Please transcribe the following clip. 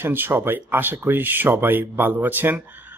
সবাই? আশা করি সবাই ভালো আছেন।